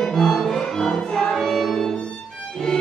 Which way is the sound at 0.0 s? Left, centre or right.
Centre.